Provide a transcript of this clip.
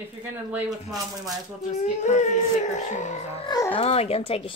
If you're going to lay with Mom, we might as well just get comfy and take our shoes off. Oh, you're going to take your